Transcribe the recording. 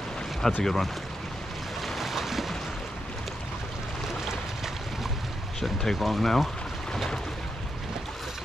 That's a good one. Shouldn't take long now.